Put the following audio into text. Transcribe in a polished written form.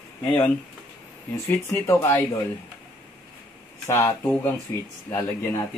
Ngayon, yung switch nito ka-idol, sa tugang switch, lalagyan natin.